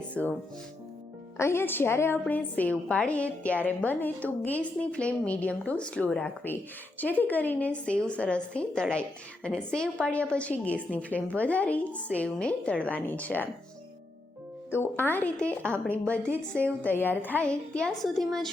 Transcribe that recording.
અહીંયા જ્યારે આપણે સેવ પાડીએ ત્યારે બને તો ગેસની flame medium two slow રાખવી, જેથી કરીને સેવ સરસથી તળાય. અને સેવ પાડ્યા પછી ગેસની ફ્લેમ વધારી સેવને તળવાની છે. તો આ રીતે આપણી બધી જ સેવ તૈયાર થાય ત્યાં સુધીમાં.